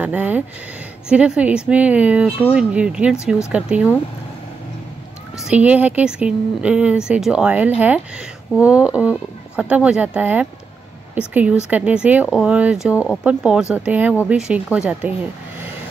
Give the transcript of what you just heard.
है। सिर्फ इसमें 2 इंग्रेडिएंट्स यूज़ करती हूँ। उससे ये है कि स्किन से जो ऑयल है वो ख़त्म हो जाता है इसके यूज़ करने से, और जो ओपन पोर्स होते हैं वो भी श्रिंक हो जाते हैं।